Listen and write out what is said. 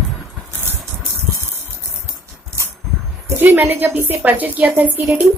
actually मैंने जब इसे परचेज किया था इसकी रेटिंग